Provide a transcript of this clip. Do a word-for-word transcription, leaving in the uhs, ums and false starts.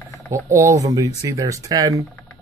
Will all of them be? See, there's ten.